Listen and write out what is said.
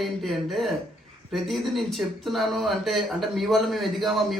ఏంటి అంటే ప్రతిదీ నేను చెప్తున్నాను అంటే మీ వల్ల మేము ఎదిగామా, మీ